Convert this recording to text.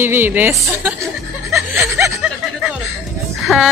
です。チャンネル登録お願いします。